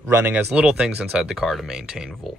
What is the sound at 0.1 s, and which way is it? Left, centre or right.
Speech, centre.